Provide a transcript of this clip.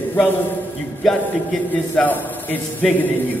Brother, you got to get this out. It's bigger than you.